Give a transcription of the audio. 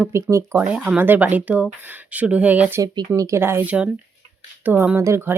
Picnic করে। আমাদের বাড়িতেও শুরু হয়ে গেছে পিকনিকের আয়োজন। তো আমাদের ঘরে।